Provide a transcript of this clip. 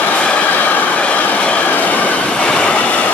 (no speech)